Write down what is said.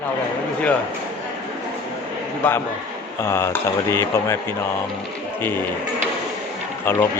เราได้อยู่ที่เลย อยู่บ้านบ่ สวัสดีพ่อแม่พี่น้องที่ เคารพ